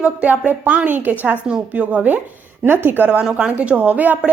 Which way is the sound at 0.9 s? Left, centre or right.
Right.